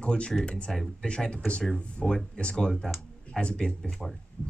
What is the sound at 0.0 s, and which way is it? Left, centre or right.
Speech, left.